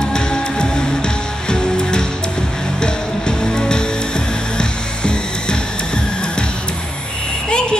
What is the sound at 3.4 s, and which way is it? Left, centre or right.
Music, left.